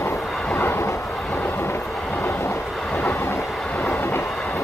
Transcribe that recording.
(no speech)